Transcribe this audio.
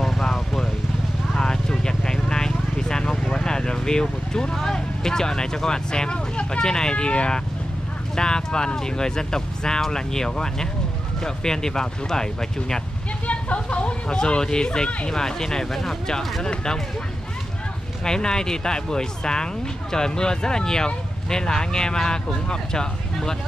Vào buổi chủ nhật ngày hôm nay thì San mong muốn là review một chút cái chợ này cho các bạn xem. Ở trên này thì đa phần thì người dân tộc Dao là nhiều các bạn nhé. Chợ phiên thì vào thứ bảy và chủ nhật. Mặc dù thì dịch nhưng mà trên này vẫn họp chợ rất là đông. Ngày hôm nay thì tại buổi sáng trời mưa rất là nhiều nên là anh em cũng họp chợ mượn.